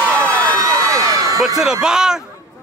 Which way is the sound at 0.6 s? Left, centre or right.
Right.